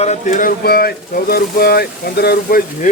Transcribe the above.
12, 13 रुपये, 14 रुपये, 15 रुपये.